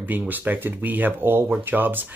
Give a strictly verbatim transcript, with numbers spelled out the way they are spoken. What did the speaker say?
Being respected. We have all worked jobs.